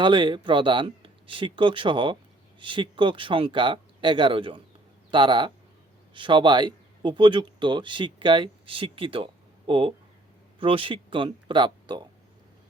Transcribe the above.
বিদ্যালয়ে প্রধান শিক্ষকসহ শিক্ষক সংখ্যা 11 জন। তারা সবাই উপযুক্ত শিক্ষায় শিক্ষিত ও প্রশিক্ষণপ্রাপ্ত।